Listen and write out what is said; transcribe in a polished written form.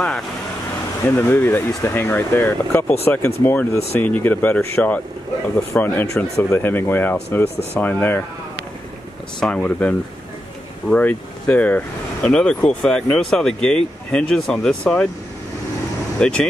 Plaque in the movie that used to hang right there. A couple seconds more into the scene, you get a better shot of the front entrance of the Hemingway House. Notice the sign there. That sign would have been right there. Another cool fact, notice how the gate hinges on this side? They changed.